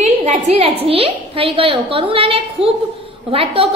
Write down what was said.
રાજી રાજી થઈ ગયો. કરુણાને ખૂબ વાતો.